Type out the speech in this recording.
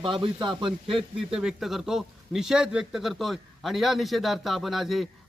बाबीचा आपण खेद इथे व्यक्त करतो, निषेध व्यक्त करतोय आणि या निषेधार्थ आपण आज हे.